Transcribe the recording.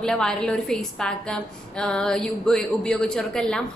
Viral ഒരു face pack ഉപയോഗിച്ചവർക്കെല്ലാം.